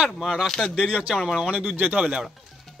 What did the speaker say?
রাস্তায় দেরি হচ্ছে আমার, মানে অনেক দূর যেতে হবে ল্যাবড়া।